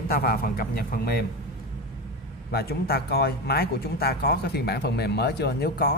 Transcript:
Chúng ta vào phần cập nhật phần mềm và chúng ta coi máy của chúng ta có cái phiên bản phần mềm mới chưa. Nếu có.